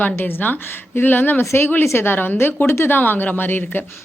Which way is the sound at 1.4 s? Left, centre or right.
Left.